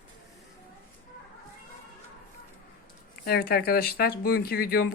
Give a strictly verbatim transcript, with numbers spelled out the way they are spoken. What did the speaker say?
Evet arkadaşlar, bugünkü videom.